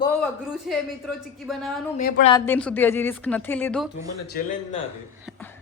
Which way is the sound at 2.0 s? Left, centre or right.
Left.